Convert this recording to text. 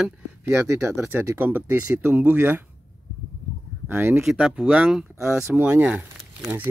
Biar tidak terjadi kompetisi tumbuh ya. Nah, ini kita buang semuanya yang sini.